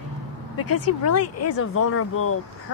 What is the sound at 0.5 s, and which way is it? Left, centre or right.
Speech, left.